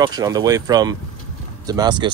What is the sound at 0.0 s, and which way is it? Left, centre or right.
Speech, centre.